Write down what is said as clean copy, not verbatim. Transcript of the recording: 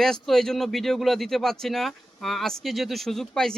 ব্যস্ত, এই জন্য ভিডিওগুলো দিতে পারছি না। আজকে যেহেতু সুযোগ পাইছি।